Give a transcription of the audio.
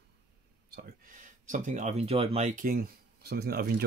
So something that I've enjoyed making, something that I've enjoyed.